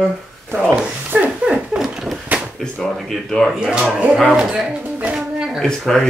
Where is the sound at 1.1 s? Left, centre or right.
Right.